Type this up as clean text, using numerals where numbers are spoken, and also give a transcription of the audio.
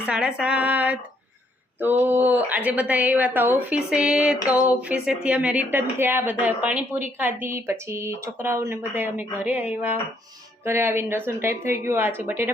7:30. તો આજે બધા આવ્યા હતા ઓફિસે, તો ઓફિસેથી અમે રિટર્ન થયા, બધા પાણીપુરી ખાધી, પછી છોકરાઓને બધા અમે ઘરે આવ્યા. ઘરે આવીને રસોઈ ટાઈમ થઈ ગયો. આજે બટેટા.